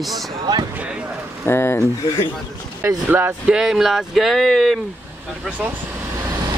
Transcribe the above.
And last game, last game.